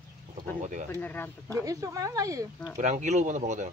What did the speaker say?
Untuk bongkot ya. Beneran tuh, Pak. Ndek isuk malah ya. Kurang kilo apa bongkot ya?